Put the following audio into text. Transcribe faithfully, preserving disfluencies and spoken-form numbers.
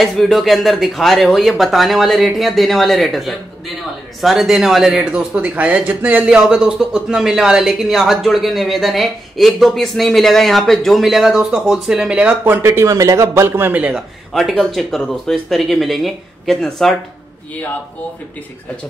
इस वीडियो के अंदर दिखा रहे हो, ये बताने वाले रेट है या देने वाले रेट है सर? ये देने वाले रेट है। सारे देने वाले रेट दोस्तों दिखाए हैं। जितने जल्दी आओगे दोस्तों उतना मिलने वाला है। लेकिन यहाँ हाथ जोड़ के निवेदन है, एक दो पीस नहीं मिलेगा यहाँ पे, जो मिलेगा दोस्तों होलसेल में मिलेगा, क्वांटिटी में मिलेगा, बल्क में मिलेगा। आर्टिकल चेक करो दोस्तों, इस तरीके मिलेंगे। कितने? साठ? ये आपको फिफ्टी सिक्स है। अच्छा।